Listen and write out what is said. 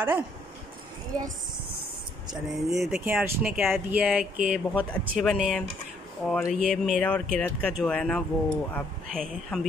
Yes. चलें, ये देखें अर्श ने कह दिया है कि बहुत अच्छे बने हैं और ये मेरा और किरत का जो है ना वो अब है, हम भी।